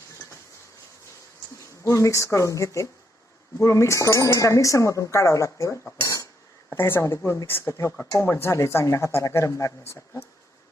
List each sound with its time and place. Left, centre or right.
1.6 s speech: left
6.0 s cutlery: left
6.7 s speech: left